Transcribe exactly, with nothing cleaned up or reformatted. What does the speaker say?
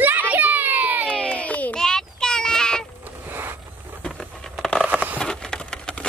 Red color.